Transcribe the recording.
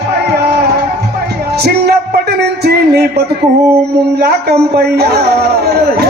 చిన్నప్పటి నుంచి నీ బతుకు ముండ్లా కంపయ్యా.